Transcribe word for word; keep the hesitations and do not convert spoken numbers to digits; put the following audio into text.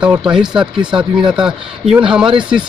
और ताहिर साहब के साथ भी मिला था। इवन हमारे सी।